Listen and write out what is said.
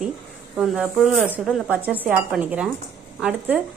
இப்போ இந்த புழுங்கல் அரிசியோட இந்த பச்சரிசி ஆட் பண்ணிக்கிறேன். அடுத்து